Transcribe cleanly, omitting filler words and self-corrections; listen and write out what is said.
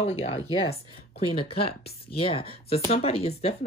All of y'all, yes. Queen of Cups. Yeah. So somebody is definitely